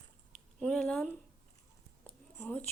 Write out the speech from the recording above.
O ne lan? Ağaç.